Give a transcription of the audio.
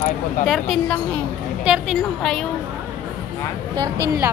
iPhone 13 lang eh. 13 lang tayo. Ha? 13 lang.